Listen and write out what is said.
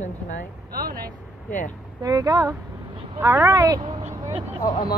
Tonight. Oh, nice. Yeah. There you go. All right. Oh, I'm